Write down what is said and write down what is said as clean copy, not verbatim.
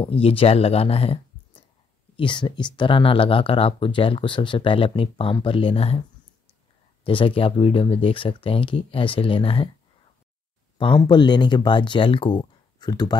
ये जेल लगाना है। इस तरह ना लगाकर आपको जेल को सबसे पहले अपनी पाम पर लेना है, जैसा कि आप वीडियो में देख सकते हैं कि ऐसे लेना है। पाम पर लेने के बाद जेल को फिर दोबारा।